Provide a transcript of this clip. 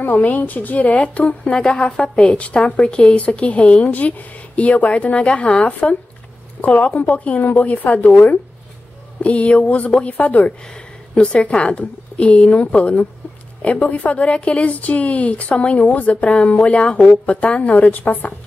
Normalmente direto na garrafa PET, tá? Porque isso aqui rende e eu guardo na garrafa, coloco um pouquinho num borrifador e eu uso borrifador no cercado e num pano. Borrifador é aqueles de que sua mãe usa pra molhar a roupa, tá? Na hora de passar.